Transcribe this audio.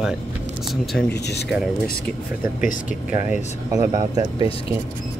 But sometimes you just got to risk it for the biscuit, guys. All about that biscuit.